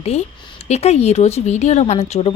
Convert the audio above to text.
ఇక ఈరోజు వీడియోలో మనం